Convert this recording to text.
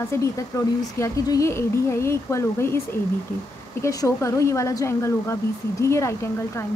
से डी तक प्रोड्यूस किया कि जो ये AD है ये इक्वल हो गई इस AB के, ठीक है। शो करो ये वाला जो एंगल होगा BCD, ये right angle triangle.